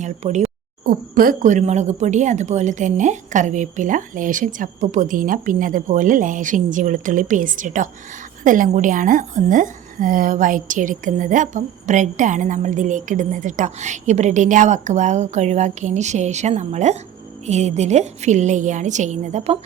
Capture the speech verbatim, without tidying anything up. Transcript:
മഞ്ഞൾപ്പൊടി, ഉപ്പ്, കുരുമുളക് പൊടി, അതുപോലെ തന്നെ കറിവേപ്പില, ലേശം ചപ്പ് പുതിന, പിന്നെ അതുപോലെ ലേശം ഇഞ്ചി വെളുത്തുള്ളി പേസ്റ്റ് കേട്ടോ. അതെല്ലാം കൂടിയാണ് ഒന്ന് വഴറ്റിയെടുക്കുന്നത്. അപ്പം ബ്രെഡാണ് നമ്മൾ ഇതിലേക്ക് ഇടുന്നത് കേട്ടോ. ഈ ബ്രെഡിന്റെ ആ വക്ക് ഭാഗമൊക്കെ ഒഴിവാക്കിയതിന് ശേഷം നമ്മൾ ഇതിൽ ഫില്ല് ചെയ്യുകയാണ് ചെയ്യുന്നത്. അപ്പം.